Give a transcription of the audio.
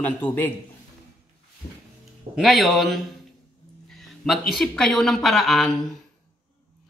Ng tubig. Ngayon, mag-isip kayo ng paraan.